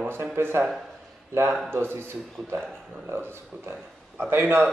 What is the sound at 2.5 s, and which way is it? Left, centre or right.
Speech, right.